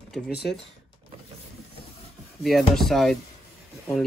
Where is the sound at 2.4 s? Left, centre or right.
Centre.